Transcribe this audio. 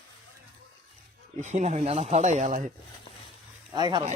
না না ফাড়াই আলাই। আই খারাপ।